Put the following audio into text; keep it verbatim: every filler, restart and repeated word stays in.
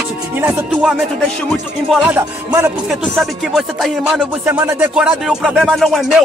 E nessa tua mente eu deixo muito embolada. Mano, porque tu sabe que você tá rimando, você manda decorado e o problema não é meu.